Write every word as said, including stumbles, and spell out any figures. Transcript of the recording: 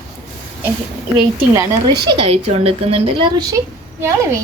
വെയിറ്റിംഗിലാണ്. ഋഷി കഴിച്ചുകൊണ്ട് നിൽക്കുന്നുണ്ട് അല്ലേ ഋഷി? ഞങ്ങൾ.